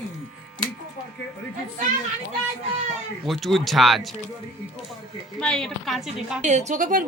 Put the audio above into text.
প্রচুর ঝাঁঝ। ভাই, এটা কাঁচে দে। চোখে পড়বে।